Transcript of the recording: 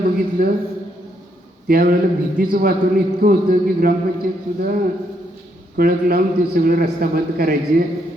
बघितलं त्यावेळेला भीतीचं वातावरण इतकं होतं की ग्रामपंचायतसुद्धा कळक लावून ते सगळं रस्ता बंद करायचे.